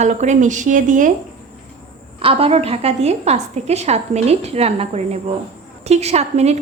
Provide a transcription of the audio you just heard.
ভালো করে মিশিয়ে দিয়ে আবারও ঢাকা দিয়ে 5 থেকে 7 মিনিট রান্না করে নেব। ঠিক 7 মিনিট।